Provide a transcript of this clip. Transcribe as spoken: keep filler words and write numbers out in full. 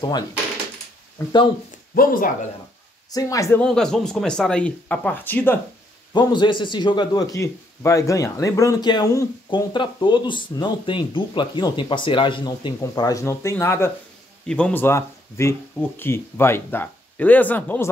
Ali. Então, vamos lá, galera. Sem mais delongas, vamos começar aí a partida. Vamos ver se esse jogador aqui vai ganhar. Lembrando que é um contra todos, não tem dupla aqui, não tem parceiragem, não tem compragem, não tem nada. E vamos lá ver o que vai dar. Beleza? Vamos lá.